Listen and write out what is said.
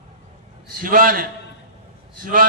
Shivani.